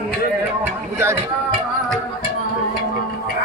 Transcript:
Mu jaay.